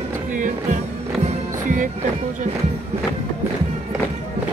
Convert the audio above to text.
Клеенка, сюек да, кожа.